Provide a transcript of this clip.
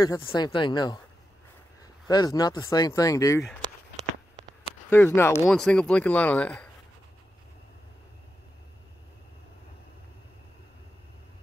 That's the same thing, no. That is not the same thing, dude. There's not one single blinking light on that.